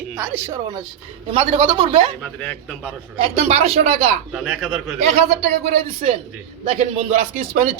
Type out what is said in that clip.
আরে সর্বনাশ, এই মাদিটা কত পড়বে? এই মাদিটা একদম 1200 টাকা। একদম 1200 টাকা। তাহলে 1000 করে দেবো। 1000 টাকা করে দিচ্ছেন। জি। দেখেন বন্ধু, আজকে স্প্যানিশ।